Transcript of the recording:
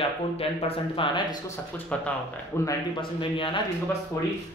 आपको उन 10% में आना है जिसको सब कुछ पता होता है, उन 90% में नहीं आना जिनको बस थोड़ी।